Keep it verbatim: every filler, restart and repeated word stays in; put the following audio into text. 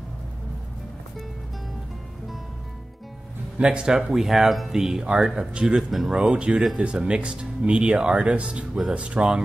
Next up, we have the art of Judith Monroe. Judith is a mixed media artist with a strong